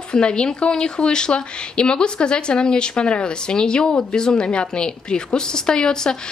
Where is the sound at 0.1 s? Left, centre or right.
Left.